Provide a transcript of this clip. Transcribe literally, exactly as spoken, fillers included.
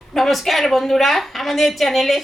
নমস্কার বন্ধুরা, আমাদের চ্যানেলে।